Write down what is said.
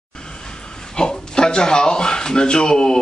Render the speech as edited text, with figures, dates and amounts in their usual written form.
好，大家好，那就。